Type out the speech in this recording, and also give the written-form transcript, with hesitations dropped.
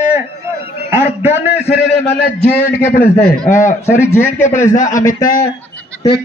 और दोनों सिरे दे मतलब J&K police दे, sorry J&K police दा अमित ते।